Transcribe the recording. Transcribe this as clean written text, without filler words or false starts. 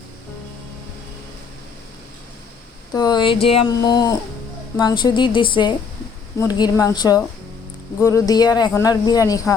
তো এই যে আম্মু মাংস দিয়ে দিছে, মুরগির মাংস, গরু দিয়ে আর এখন আর বিরিয়ানি।